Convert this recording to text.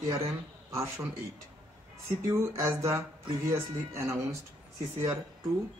ARM version 8. CPU as the previously announced CCR2.